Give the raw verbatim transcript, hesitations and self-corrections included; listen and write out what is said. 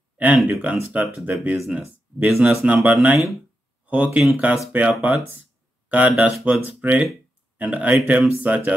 and you can start the business. Business number nine, hawking car spare parts, car dashboard spray, and items such as